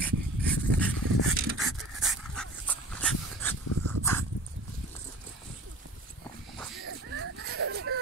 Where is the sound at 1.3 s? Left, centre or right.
Right.